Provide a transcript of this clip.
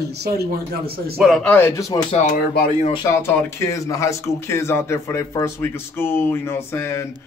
Surty got to say something. What up? I just want to shout out to everybody. You know, shout out to all the kids and the high school kids out there for their first week of school. You know what I'm saying?